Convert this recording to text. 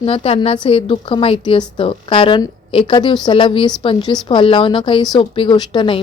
त्यांनाच हे दुःख माहिती असतं, कारण एका दिवसाला 20-25 फॉल लावणं काही सोपी गोष्ट नाही.